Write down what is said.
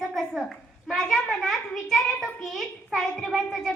कसं? माझ्या मनात विचार येतो की सावित्रीबाईंचा.